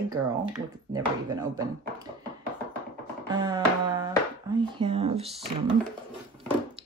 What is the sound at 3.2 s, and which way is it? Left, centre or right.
Speech, centre.